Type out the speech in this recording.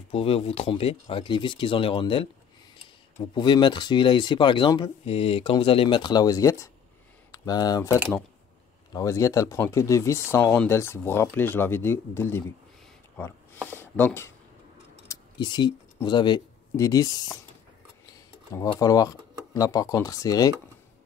Vous pouvez vous tromper avec les vis qui ont les rondelles. Vous pouvez mettre celui-là ici par exemple, et quand vous allez mettre la wastegate, ben en fait non. La wastegate elle prend que deux vis sans rondelles, si vous vous rappelez, je l'avais dit dès le début. Voilà. Donc ici vous avez des 10. Donc il va falloir là par contre serrer.